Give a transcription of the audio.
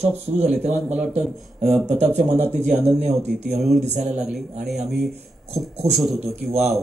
सुरू झाले तेव्हा मला वाटतं प्रतापच्या मनातली जी अनन्या होती ती हळूहळू दिसायला लागली आणि आम्ही खूप खुश होत होतो की वाव.